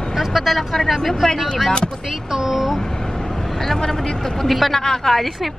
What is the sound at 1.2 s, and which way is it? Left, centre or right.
Speech, centre.